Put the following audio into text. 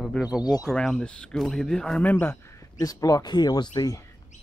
A bit of a walk around this school here. I remember this block here was the